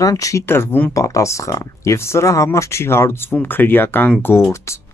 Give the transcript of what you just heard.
Չի տրվում պատասխան, և սրա համար չի հարուցվում քրեական գործ։